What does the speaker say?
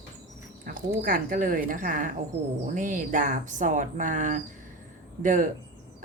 คู่กันก็เลยนะคะ โอ้โห นี่ดาบสอดมา The